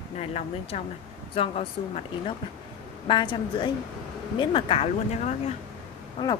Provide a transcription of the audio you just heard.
Này, lòng bên trong này, gioăng cao su mặt inox này, 350 miễn mà cả luôn nha các bác nhá. Bác nào.